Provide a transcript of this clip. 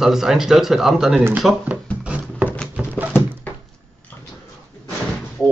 Alles ein, stell's heute Abend dann in den Shop.